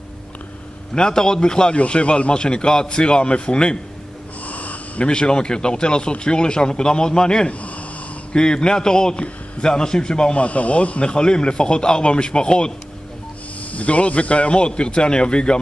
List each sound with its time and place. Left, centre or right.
0.9 s speech: centre
4.5 s snort: left
5.0 s speech: left
10.4 s speech: left
11.1 s speech: left
13.7 s speech: left